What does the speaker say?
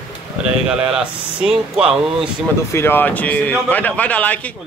Olha aí, galera, 5-1 em cima do filhote. Vai dar like.